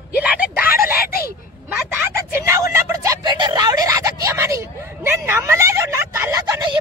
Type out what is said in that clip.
ఇలాంటి దాడులేంటి? మా తాత చిన్న ఉన్నప్పుడు చెప్పిండు రౌడీ రాజకీయం అని, నేను నమ్మలేదు. నా కళ్ళతో.